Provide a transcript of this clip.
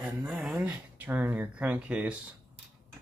And then turn your crankcase.